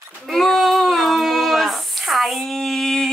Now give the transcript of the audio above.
Mus. Hej.